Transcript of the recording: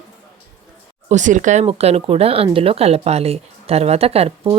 ఉసిరికాయ ముక్కను కూడా అందులో కలపాలి. తర్వాత కర్పూర.